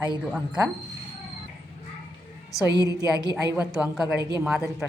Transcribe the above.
5 ಅಂಕ. ಸೊ ಈ ರೀತಿಯಾಗಿ 50 ಅಂಕಗಳಿಗೆ ಮಾದರಿ.